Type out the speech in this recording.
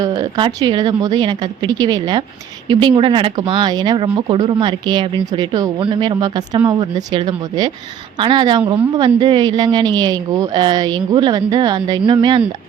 காட்சி எழுதும்போது எனக்கு அது பிடிக்கவே இல்லை. இப்படியும் கூட நடக்குமா? ஏன்னா ரொம்ப கொடூரமாக இருக்கே அப்படின்னு சொல்லிட்டு ஒன்றுமே ரொம்ப கஷ்டமாகவும் இருந்துச்சு எழுதும்போது. ஆனால் அது அவங்க ரொம்ப வந்து இல்லைங்க, நீங்கள் எங்கள் ஊரில் வந்து அந்த இன்னுமே அந்த.